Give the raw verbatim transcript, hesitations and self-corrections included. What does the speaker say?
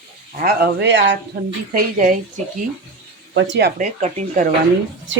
હા, હવે આ ઠંડી થઈ જાય ચીકી, પછી આપણે કટિંગ કરવાની છે.